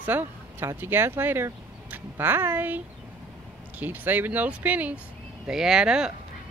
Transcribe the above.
So, talk to you guys later. Bye. Keep saving those pennies. They add up.